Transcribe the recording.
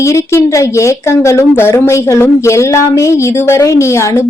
இருக்கின்ற ஏக்கங்களும் வறுமைகளும் எல்லாமே இதுவரை நீ